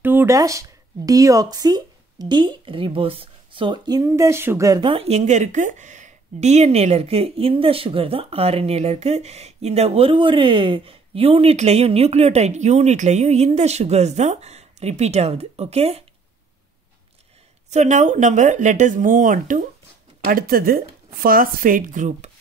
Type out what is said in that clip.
2 dash deoxy D ribose. So இந்த sugar தான் எங்கே இருக்குது? டிஎன்ஏல இருக்குது. இந்த சுகர் தான் ஆர்என்ஏல இருக்குது. இந்த ஒரு ஒரு யூனிட்லையும், நியூக்ளியோடைட் யூனிட்லையும் இந்த சுகர்ஸ் தான் ரிப்பீட் ஆகுது. Okay, so now நம்ம let us move on to அடுத்தது ஃபாஸ்பேட் குரூப்.